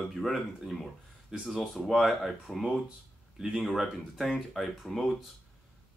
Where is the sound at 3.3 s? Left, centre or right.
Centre.